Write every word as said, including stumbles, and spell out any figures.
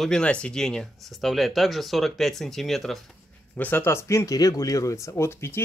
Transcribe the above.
Глубина сиденья составляет также сорок пять сантиметров. Высота спинки регулируется от пятидесяти.